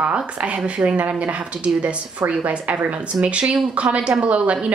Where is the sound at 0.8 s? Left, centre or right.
Right.